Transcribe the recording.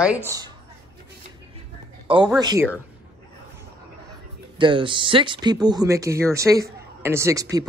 Right over here, the 6 people who make it here safe and the 6 people.